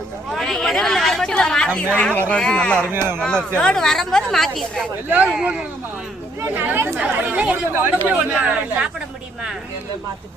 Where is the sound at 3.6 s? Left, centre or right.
Centre.